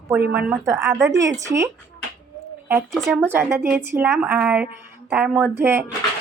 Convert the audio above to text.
পরিমাণ মতো আদা দিয়েছি, 1 চামচ আদা দিয়েছিলাম। আর তার মধ্যে